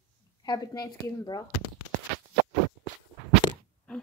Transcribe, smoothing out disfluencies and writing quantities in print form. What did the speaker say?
Happy Thanksgiving, bro.